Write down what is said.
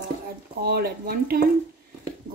All at one time.